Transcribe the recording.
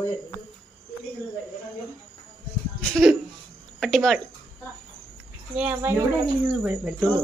പട്ടിബോൾ. എവിടെയെങ്കിലും വലിച്ചോണ്ട്.